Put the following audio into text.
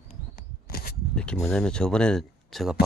이렇게 뭐냐면 저번에 제가.